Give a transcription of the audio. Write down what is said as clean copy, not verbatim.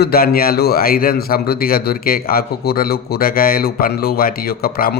ధాన్యాలు, ఐరన్ సమృద్ధిగా దొరికే ఆకుకూరలు, కూరగాయలు, పండ్లు వాటి యొక్క ప్రాముఖ్యత.